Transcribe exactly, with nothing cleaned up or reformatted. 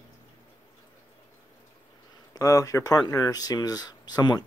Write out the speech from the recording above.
Well, your partner seems somewhat